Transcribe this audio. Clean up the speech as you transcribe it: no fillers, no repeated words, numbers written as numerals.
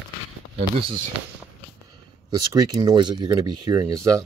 And this is the squeaking noise that you're going to be hearing, is that